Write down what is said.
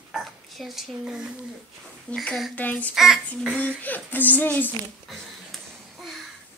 Сейчас я не буду никогда не спать в жизни.